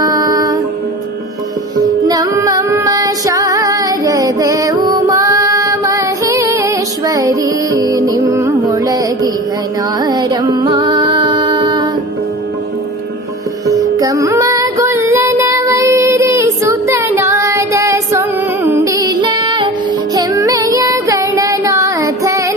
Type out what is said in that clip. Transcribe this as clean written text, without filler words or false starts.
ನಮ್ಮಮ್ಮ ಶಾರದೆ ಉಮಾ ಮಹೇಶ್ವರಿ ನಿಮ್ಮೊಳಗಿಹ ನಾರಮ್ಮ. ಕಮ್ಮಗೊಲ್ಲನ ವೈರಿ ಸುತನಾದ ಸೊಂಡಿಲ ಹೆಮ್ಮೆಯ ಗಣನಾಥನ.